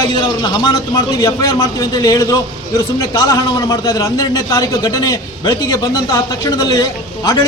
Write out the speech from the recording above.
ಆಗಿದ್ದಾರೆ, ಅವರನ್ನ ಅಮಾನತು ಮಾಡ್ತೀವಿ, ಎಫ್ಐಆರ್ ಮಾಡ್ತೀವಿ ಅಂತ ಹೇಳಿ ಹೇಳಿದ್ರು. ಇವರು ಸುಮ್ಮನೆ ಕಾಲಹರಣವನ್ನು ಮಾಡ್ತಾ ಇದ್ದಾರೆ. 12ನೇ ತಾರೀಕು ಘಟನೆ ಬೆಳಕಿಗೆ ಬಂದಂತಹ ತಕ್ಷಣದಲ್ಲಿ ಆಡಳಿತ.